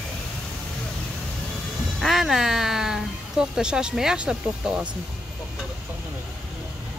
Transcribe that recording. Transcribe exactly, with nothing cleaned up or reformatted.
Ana, to'xta, shoshma, yaxshilab to'xtab olsin.